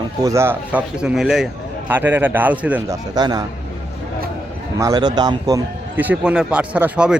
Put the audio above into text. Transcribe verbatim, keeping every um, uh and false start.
পূজা সব কিছু মিলেই হাটের একটা ঢাল সিজন যাচ্ছে, তাই না? মালেরও দাম কম, কৃষি পণ্যের পাট ছাড়া সবই।